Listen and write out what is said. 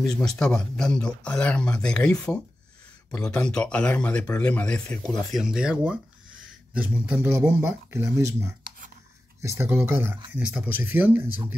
Mismo estaba dando alarma de grifo, por lo tanto alarma de problema de circulación de agua. Desmontando la bomba, que la misma está colocada en esta posición, en sentido